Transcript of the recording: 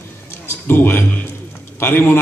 Due, faremo una